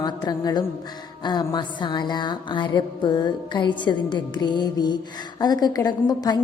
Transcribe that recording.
പാത്രങ്ങളും മസാല, അരപ്പ്, കഴിച്ചതിന്റെ ഗ്രേവി അതൊക്കെ കിടക്കുമ്പോൾ.